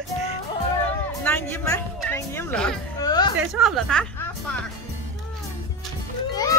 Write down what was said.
นางยิ้มไหมนางยิ้มเหรอ เจชอบเหรอคะ อ้าปาก